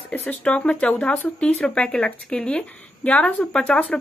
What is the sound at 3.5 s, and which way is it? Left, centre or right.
Speech, centre.